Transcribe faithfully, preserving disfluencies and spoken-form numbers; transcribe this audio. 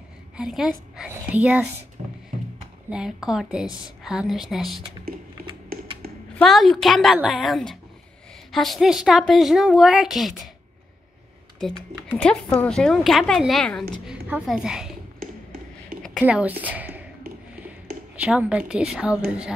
Guys, yes. Record this Hunter's Nest. Well, you can land. Has this stop is not work it. Did the on Camper Land. How is it? Closed. Jump at this hub.